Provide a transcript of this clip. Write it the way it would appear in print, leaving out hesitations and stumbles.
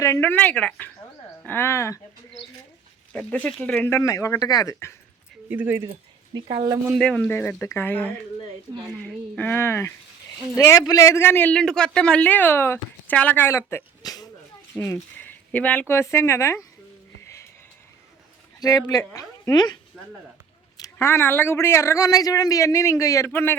రెండు ఉన్నాయి ఇక్కడ. పెద్ద చెట్లు రెండు ఉన్నాయి, ఒకటి కాదు. ఇదిగో ఇదిగో, నీ కళ్ళ ముందే ఉందే పెద్ద కాయ. రేపు లేదు కానీ ఎల్లుండికి వస్తే మళ్ళీ చాలా కాయలు వస్తాయి. ఇవాళ కోసాం కదా, రేపులే. నల్లగా ఇప్పుడు ఎర్రగా ఉన్నాయి చూడండి ఇవన్నీ, ఇంకో ఎరుపు ఉన్నాయి.